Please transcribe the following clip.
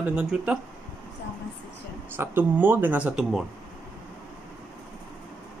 Dengan juta? Sama saja. 1 mol dengan 1 mol.